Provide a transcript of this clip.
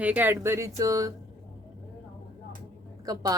हे कॅडबरीचं कपाट.